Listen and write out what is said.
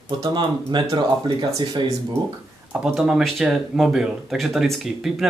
Potom mám Metro aplikaci Facebook a potom mám ještě mobil, takže to vždycky pípne.